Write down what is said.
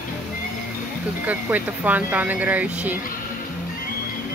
Тут какой-то фонтан играющий.